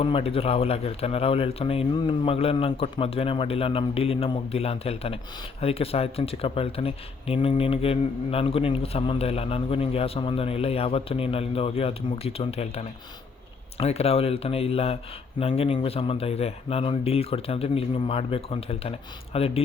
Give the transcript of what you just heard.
Phone ಮಾಡಿದ್ದು ರಾಹುಲ್ ಆಗಿರ್ತಾನೆ. ರಾಹುಲ್ ಹೇಳ್ತಾನೆ, ಇನ್ನೂ ನಿಮ್ಮ ಮಗಳನ್ನ ನಂಗೆ ಕೊಟ್ಟು ಮದುವೆನೇ ಮಾಡಿಲ್ಲ, ನಮ್ಮ ಡೀಲ್ ಇನ್ನೂ ಮುಗ್ದಿಲ್ಲ ಅಂತ ಹೇಳ್ತಾನೆ. ಅದಕ್ಕೆ ಸಾಹಿತ್ಯನ ಚಿಕ್ಕಪ್ಪ ಹೇಳ್ತಾನೆ, ನಿನಗೆ ನನಗೂ ನಿನಗೂ ಸಂಬಂಧ ಇಲ್ಲ, ನನಗೂ ನಿನಗೆ ಯಾವ ಸಂಬಂಧನೂ ಇಲ್ಲ, ಯಾವತ್ತು ನೀನು ಅಲ್ಲಿಂದ ಹೋದ್ಯೋ ಅದು ಮುಗೀತು ಅಂತ ಹೇಳ್ತಾನೆ. ಅದಕ್ಕೆ ರಾಹುಲ್ ಹೇಳ್ತಾನೆ, ಇಲ್ಲ, ನನಗೆ ನಿನಗೆ ಸಂಬಂಧ ಇದೆ, ನಾನೊಂದು ಡೀಲ್ ಕೊಡ್ತೀನಿ, ಅಂದರೆ ನೀವು ಮಾಡಬೇಕು ಅಂತ ಹೇಳ್ತಾನೆ. ಅದೇ ಡೀಲ್.